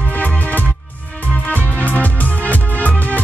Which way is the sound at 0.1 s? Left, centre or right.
Left.